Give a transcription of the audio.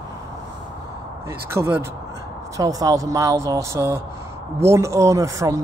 It's covered 12,000 miles or so. One owner from